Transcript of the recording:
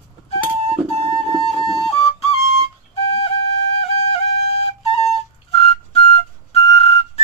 (no speech)